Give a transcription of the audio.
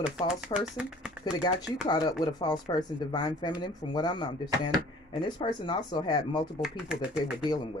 A false person. Could have got you caught up with a false person, Divine Feminine, from what I'm understanding. And this person also had multiple people that they were dealing with.